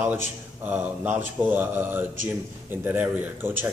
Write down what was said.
knowledgeable gym in that area. Go check.